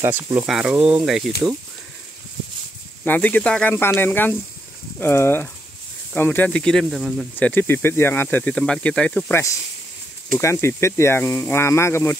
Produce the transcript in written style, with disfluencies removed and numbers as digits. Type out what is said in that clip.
10 karung kayak gitu. Nanti kita akan panenkan, kemudian dikirim teman-teman. Jadi bibit yang ada di tempat kita itu fresh, bukan bibit yang lama kemudian.